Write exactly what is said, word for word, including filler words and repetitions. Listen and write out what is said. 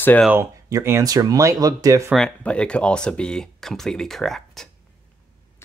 So your answer might look different, but it could also be completely correct.